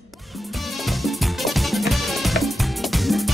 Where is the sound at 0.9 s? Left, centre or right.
Centre.